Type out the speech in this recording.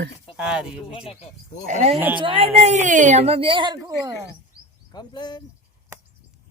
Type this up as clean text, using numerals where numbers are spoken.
હા રહ્યું બીજું. એ ચોય નહીં, અમે બે હરખું. કમ્પ્લેન.